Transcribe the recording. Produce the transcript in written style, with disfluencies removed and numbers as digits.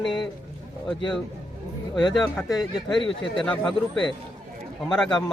જે અયોધ્યા ખાતે જે થઈ રહ્યું છે તેના ભાગરૂપે અમારા ગામમાં.